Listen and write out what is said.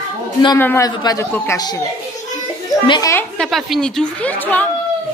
Non, maman, elle veut pas de coca, chérie. Mais, hé, t'as pas fini d'ouvrir, toi?